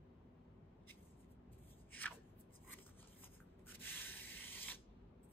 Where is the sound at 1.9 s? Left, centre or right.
Centre.